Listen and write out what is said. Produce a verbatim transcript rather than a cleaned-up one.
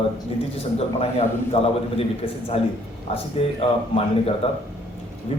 नीतीची संकल्पना ही आधुनिक कालावधीमध्ये विकसित झाली अशी ते मांडणी करतात. व्ही.